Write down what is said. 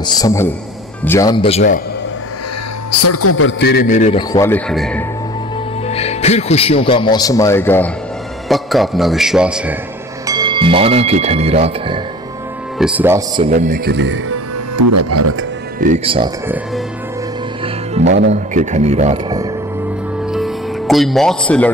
संभल, जान बचा, सड़कों पर तेरे मेरे रखवाले खड़े हैं। फिर खुशियों का मौसम आएगा, पक्का अपना विश्वास है। माना कि घनी रात है, इस रात से लड़ने के लिए पूरा भारत एक साथ है। माना कि घनी रात है, कोई मौत से लड़।